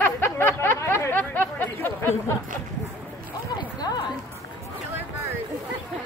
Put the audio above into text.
Oh my God. Killer birds.